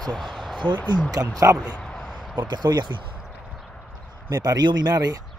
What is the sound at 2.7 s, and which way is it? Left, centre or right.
Speech, right.